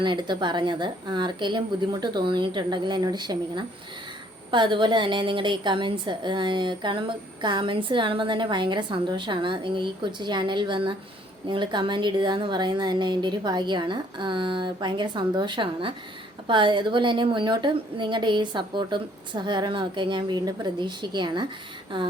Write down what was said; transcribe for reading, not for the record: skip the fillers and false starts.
എടുത്ത് പറഞ്ഞത്. ആർക്കെങ്കിലും ബുദ്ധിമുട്ട് തോന്നിയിട്ടുണ്ടെങ്കിൽ എന്നോട് ക്ഷമിക്കണം. അപ്പോൾ അതുപോലെ തന്നെ നിങ്ങളുടെ ഈ കമൻസ് കാണുമ്പോൾ തന്നെ ഭയങ്കര സന്തോഷമാണ്. നിങ്ങൾ ഈ കൊച്ചു ചാനലിൽ വന്ന് നിങ്ങൾ കമൻറ്റ് ഇടുക എന്ന് പറയുന്നത് തന്നെ എന്റെ ഒരു ഭാഗ്യമാണ്. ഭയങ്കര സന്തോഷമാണ്. അപ്പോൾ അതുപോലെ തന്നെ മുന്നോട്ടും നിങ്ങളുടെ ഈ സപ്പോർട്ടും സഹകരണമൊക്കെ ഞാൻ വീണ്ടും പ്രതീക്ഷിക്കുകയാണ്.